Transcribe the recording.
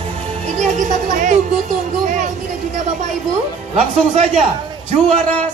Ini yang kita telah tunggu-tunggu, Helmi dan juga Bapak Ibu. Langsung saja, juara.